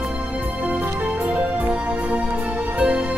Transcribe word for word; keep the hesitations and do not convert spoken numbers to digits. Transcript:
(no speech)